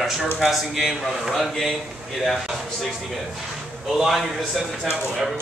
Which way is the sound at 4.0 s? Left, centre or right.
Centre.